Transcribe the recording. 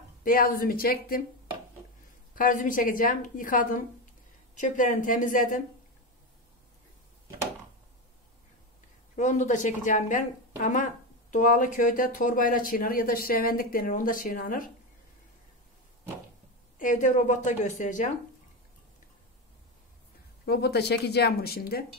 Beyaz üzümü çektim. Kara üzümü çekeceğim. Yıkadım. Çöplerini temizledim. Rondo da çekeceğim ben. Ama doğalı köyde torbayla çiğnenir ya da şevendik denir. Onda çiğnenir. Evde robotta göstereceğim. Robotta çekeceğim bunu şimdi.